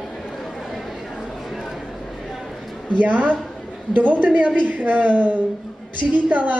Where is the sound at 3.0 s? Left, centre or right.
Right.